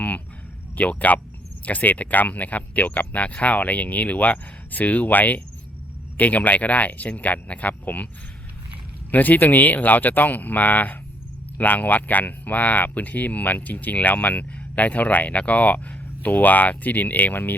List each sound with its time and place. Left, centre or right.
0.8 s speech: left
9.1 s speech: left